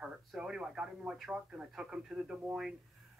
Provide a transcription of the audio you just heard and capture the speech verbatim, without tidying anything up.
Hurt. So anyway, I got him in my truck and I took him to the Des Moines.